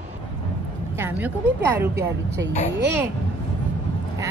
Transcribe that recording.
Cameo को भी प्यारू प्यारू चाहिए।